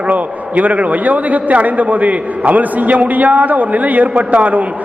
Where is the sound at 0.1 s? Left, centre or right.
Right.